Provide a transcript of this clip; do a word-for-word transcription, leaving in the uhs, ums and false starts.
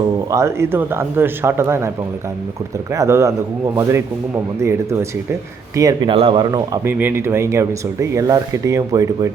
அது இது வந்து அந்த ஷார்ட்டை தான் நான் இப்போ உங்களுக்கு கொடுத்துருக்கேன். அதாவது அந்த குங்குமம், மதுரை குங்குமம் வந்து எடுத்து வச்சுக்கிட்டு டிஆர்பி நல்லா வரணும் அப்படின்னு வேண்டிட்டு வைங்க அப்படின்னு சொல்லிட்டு எல்லார்கிட்டேயும் போயிட்டு போயிட்டு.